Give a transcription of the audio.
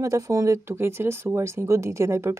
E fundit, duke i cilësuar si një goditje ndaj.